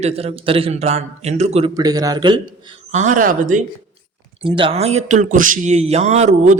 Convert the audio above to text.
தருகின்றான் என்று குறிப்பிடுகிறார்கள். ஆறாவது, இந்த ஆயத்துல் குர்சியை யார்.